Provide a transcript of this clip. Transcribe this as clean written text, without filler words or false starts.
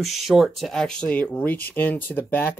Short to actually reach into the back